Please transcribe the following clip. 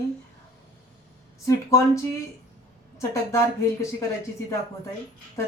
स्वीटकॉर्नची चटकदार भेल कशी करायची ती दाखवत आहे. तर.